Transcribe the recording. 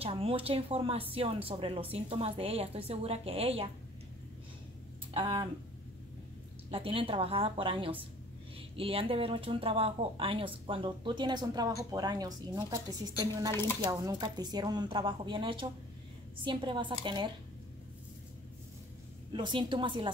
Mucha información sobre los síntomas de ella. Estoy segura que ella la tienen trabajada por años y le han de haber hecho un trabajo años. Cuando tú tienes un trabajo por años y nunca te hiciste ni una limpia o nunca te hicieron un trabajo bien hecho, siempre vas a tener los síntomas y las